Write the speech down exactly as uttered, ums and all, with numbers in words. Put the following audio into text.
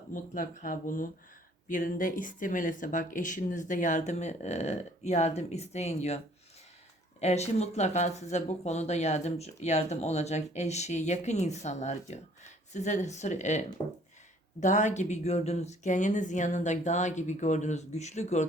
Mutlaka bunu birinde istemelisi. Bak eşinizde yardım yardım isteyin diyor. Eşi mutlaka size bu konuda yardım yardım olacak. Eşi, yakın insanlar diyor. Size de e, dağ gibi gördüğünüz, kendiniz yanında dağ gibi gördüğünüz, güçlü gördüğünüz.